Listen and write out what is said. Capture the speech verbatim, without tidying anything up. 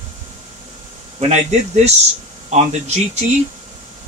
When I did this on the G T,